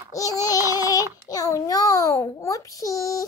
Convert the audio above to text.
Oh no, whoopsie.